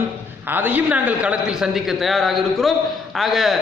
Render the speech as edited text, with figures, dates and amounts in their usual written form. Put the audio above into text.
அதையும் நாங்கள் களத்தில் சந்திக்க தயாராக இருக்கிறோம். ஆக.